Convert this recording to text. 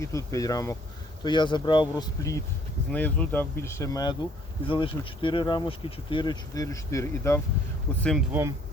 І тут 5 рамок. То я забрав розплід знизу, дав більше меду і залишив 4 рамочки, 4, 4, 4. І дав оцим двом.